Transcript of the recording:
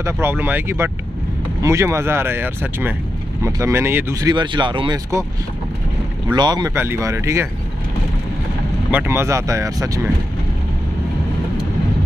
ज़्यादा प्रॉब्लम आएगी, बट मुझे मज़ा आ रहा है यार सच में। मतलब मैंने ये दूसरी बार चला रहा हूँ मैं इसको, व्लॉग में पहली बार है, ठीक है, बट मज़ा आता है यार सच में।